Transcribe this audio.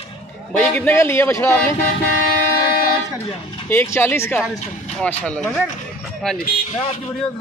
भाई, कितने का लिया बछड़ा आपने? 1.40 का। माशाल्लाह। हाँ जी। मैं आपकी वीडियो।